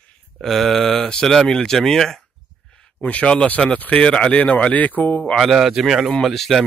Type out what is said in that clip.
سلامي للجميع، وإن شاء الله سنة خير علينا وعليكم وعلى جميع الأمة الإسلامية.